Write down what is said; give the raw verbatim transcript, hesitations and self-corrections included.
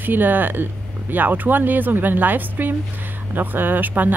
Viele, ja, Autorenlesungen über den Livestream und auch äh, spannende.